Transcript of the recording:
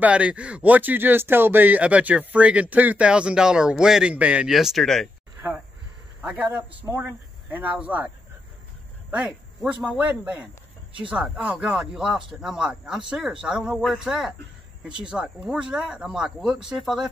Everybody what you just told me about your friggin' $2,000 wedding band yesterday. I got up this morning and I was like, babe, where's my wedding band? She's like, oh God, you lost it. And I'm like, I'm serious. I don't know where it's at. And she's like, well, where's it at? I'm like, well, look and see if I left